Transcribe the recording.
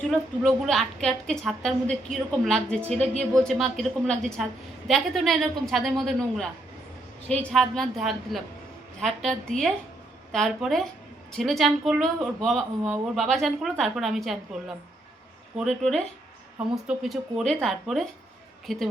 তুলোগুলো আটকে আটকে ছাদটার মধ্যে কীরকম লাগছে। ছেলে গিয়ে বলছে মা কীরকম লাগছে ছাদ, দেখে তো না এরকম ছাদের মধ্যে নোংরা। সেই ছাদ মাদ ঝাড় দিলাম, ঝাড়টা দিয়ে তারপরে ছেলে চান করলো, ওর বাবা চান করলো, তারপরে আমি চান করলাম। করে টোরে সমস্ত কিছু করে তারপরে খেতে।